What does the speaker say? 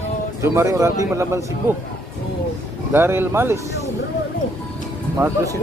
Jumari Orati, Malaman, Cebu. Daryl Malis. Marcos.